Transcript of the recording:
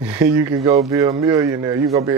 You could go be a millionaire. You gonna be